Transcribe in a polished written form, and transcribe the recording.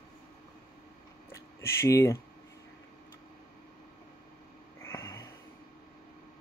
Și.